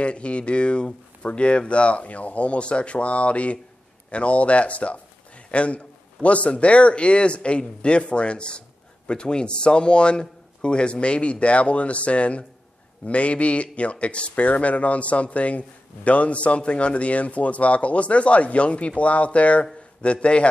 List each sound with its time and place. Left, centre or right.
0.0 s a man's voice: left